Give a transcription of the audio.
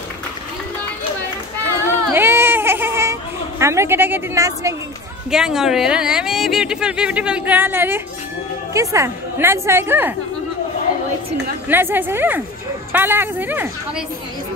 ए हाम्रो केटाकेटी नाच्ने ग्याङहरू हेर न, हामी ब्युटिफुल ब्युटिफुल गर्लहरू। के छ, नाचिसकेको? नाचिसकेको छैन? पालो आएको छैन?